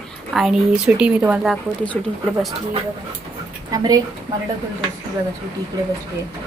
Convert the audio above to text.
आणि सुटी मी तुम्हाला दाखवते, सुटी इकडे बसली आहे बघा. थांब रे, मला ढकलतोस. बघा, सुटी इकडे बसली आहे.